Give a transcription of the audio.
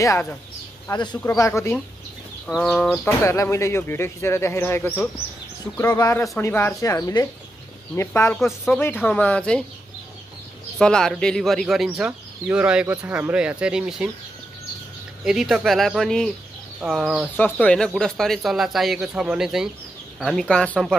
आज शुक्रबारको दिन तपाईहरुलाई मैले यो भिडियो खिचेर देखाइरहेको छु। शुक्रबार र शनिबार चाहिँ हामीले नेपालको सबै ठाउँमा चाहिँ चल्लाहरू डेलिभरी गरिन्छ। यो रहेको छ हाम्रो ह्याचरी मेसिन। यदि तपाईहरुलाई पनि सस्तो हैन गुणस्तरीय चल्ला चाहिएको छ भने चाहिँ हामी कहाँ सम्पर्क।